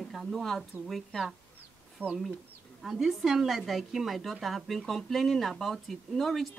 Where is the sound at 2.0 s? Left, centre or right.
Left.